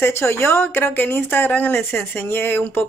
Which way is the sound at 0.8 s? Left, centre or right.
Left.